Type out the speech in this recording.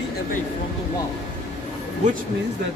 Away from the wall, which means that.